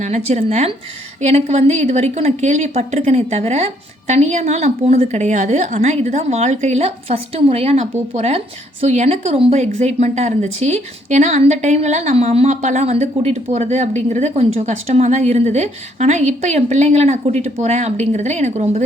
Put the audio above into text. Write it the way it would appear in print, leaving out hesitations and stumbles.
நினச்சிருந்தேன். எனக்கு வந்து இது வரைக்கும் நான் கேள்விப்பட்டிருக்கேனே தவிர தனியாக நான் போனது கிடையாது. ஆனால் இதுதான் வாழ்க்கையில் ஃபஸ்ட்டு முறையாக நான் போக போகிறேன். ஸோ எனக்கு ரொம்ப எக்ஸைட்மெண்ட்டாக இருந்துச்சு. ஏன்னா அந்த டைம்லலாம் நம்ம அம்மா அப்பாலாம் வந்து கூட்டிகிட்டு போகிறது அப்படிங்கிறது கொஞ்சம் கஷ்டமாக தான் இருந்தது. ஆனால் இப்போ என் பிள்ளைங்களை நான் கூட்டிகிட்டு போகிறேன் அப்படிங்கிறதுல எனக்கு ரொம்பவே